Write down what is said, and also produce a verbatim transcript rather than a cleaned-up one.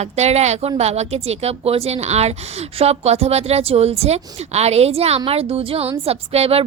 ডাক্তাররা এখন বাবাকে চেক আপ করছেন আর সব কথাবার্তা চলছে। আর এই যে আমার দুজন সাবস্ক্রাইবার।